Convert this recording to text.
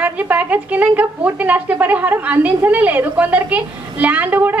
Package కింద ఇంకా పూర్తి నష్టపరిహారం అందించనే లేదు. కొందరికి ల్యాండ్ కూడా.